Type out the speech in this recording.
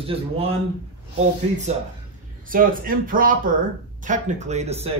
Just one whole pizza. So it's improper, technically, to say